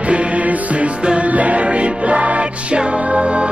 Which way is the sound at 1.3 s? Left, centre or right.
Right.